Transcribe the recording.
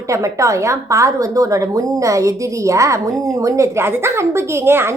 மட்டும் ஏன் பாரு வந்து உன்னோட முன் எதிரியா, முன் எதிரி. அதுதான் அன்புகேங்க.